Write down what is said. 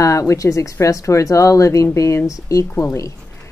Which is expressed towards all living beings equally.